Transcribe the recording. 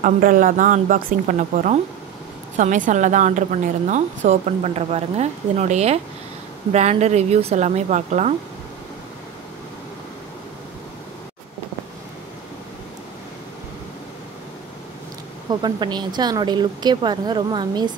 Umbrella தான் unboxing பண்ண போகிறோம். ஸோ அமேசானில் தான் ஆர்டர் பண்ணியிருந்தோம். ஸோ ஓப்பன் பண்ணுற பாருங்கள். இதனுடைய பிராண்டு ரிவ்யூஸ் எல்லாமே பார்க்கலாம். ஓப்பன் பண்ணியாச்சு. அதனுடைய லுக்கே பாருங்கள், ரொம்ப.